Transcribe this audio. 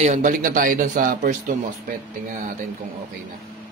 Ngayon, balik na tayo dun sa first two MOSFET. Tingnan natin kung okay na.